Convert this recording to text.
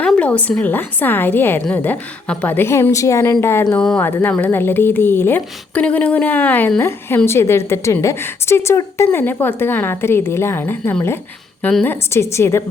ആ ബ്ലൗസിനുള്ള സാരി ആയിരുന്നു ഇത്. അപ്പോൾ അത് ഹെം ചെയ്യാനുണ്ടായിരുന്നു. അത് നമ്മൾ നല്ല രീതിയിൽ കുനു കുനു കുനായെന്ന് ഹെം ചെയ്തെടുത്തിട്ടുണ്ട്. സ്റ്റിച്ച് ഒട്ടും തന്നെ പുറത്ത് കാണാത്ത രീതിയിലാണ് നമ്മൾ ഒന്ന് സ്റ്റിച്ച് ചെയ്ത്.